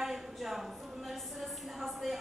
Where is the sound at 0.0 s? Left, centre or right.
Centre.